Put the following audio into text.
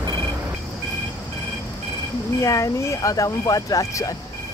یعنی آدم باید رد شن.